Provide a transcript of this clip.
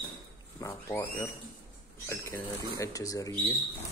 مع طائر الكناري الجزرية.